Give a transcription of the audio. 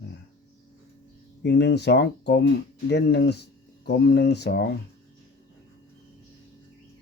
วิ่ง 1 2 กลมเด่นหนึ่งกลม 1 2